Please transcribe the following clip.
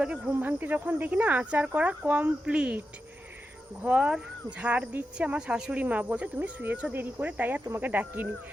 ঘুম ভাঙতে যখন দেখি না আচার করা কমপ্লিট, ঘর ঝাড় দিচ্ছে আমার শাশুড়ি মা, বলছে তুমি শুয়েছো দেরি করে তাই আর তোমাকে ডাকিনি।